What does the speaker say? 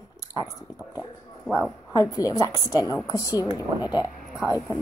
I accidentally popped it. Well, hopefully it was accidental because she really wanted it cut open.